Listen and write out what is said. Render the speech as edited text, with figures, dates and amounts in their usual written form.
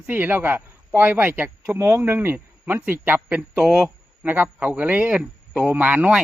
ซี่แล้วก็ปล่อยไว้จากชั่วโมงหนึงนี่ มันสิจับเป็นโตนะครับ เขาก็เลยเอิ้นโตหมาน้อย